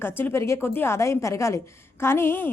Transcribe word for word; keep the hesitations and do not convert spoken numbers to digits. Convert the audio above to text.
ఖర్చులు పెరిగే కొద్దీ ఆదాయం పెరగాలి. కానీ.